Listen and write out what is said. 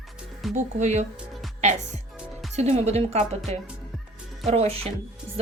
буквою S. Сюди ми будемо капати розчин з